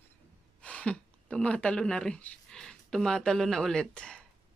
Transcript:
Tumatalo na rin. Tumatalo na ulit.